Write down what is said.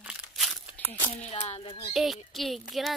Es que mira, Es que grande.